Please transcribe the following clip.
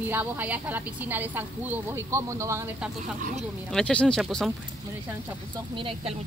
Mira vos, allá está la piscina de zancudo, vos, y cómo no van a ver tantos zancudos, mira. Voy a echarse un chapuzón, pues. Voy a echar un chapuzón, mira, ahí está el muchacho.